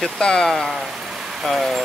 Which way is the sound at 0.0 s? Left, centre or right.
Centre.